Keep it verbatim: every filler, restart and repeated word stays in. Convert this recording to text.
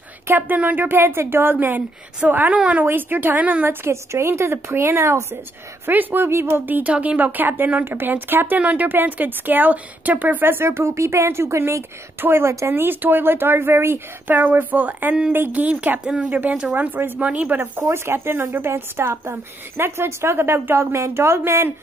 Captain Underpants and Dogman. So I don't want to waste your time and let's get straight into the pre-analysis. First, we will be talking about Captain Underpants. Captain Underpants could scale to Professor Poopy Pants, who could make toilets, and these toilets are very powerful, and they gave Captain Underpants a run for his money, but of course Captain Underpants stopped them. Next, let's talk about Dogman. Dogman